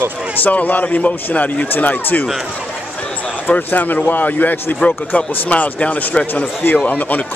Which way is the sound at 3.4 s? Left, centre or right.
Left.